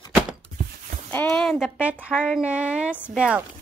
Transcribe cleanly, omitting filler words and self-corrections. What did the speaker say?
And the pet harness belt.